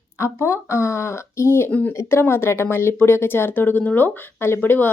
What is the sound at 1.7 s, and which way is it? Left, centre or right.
Speech, left.